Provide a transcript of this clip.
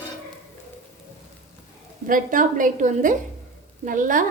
Bread omelette வந்து நல்லா.